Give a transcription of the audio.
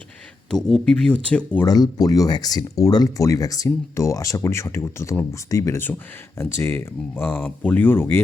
তো ওপিভি হচ্ছে oral polio vaccine, oral polio vaccine. তো আশা করি সঠিক উত্তর তোমরা বুঝতেই পেরেছো যে পোলিও রোগের।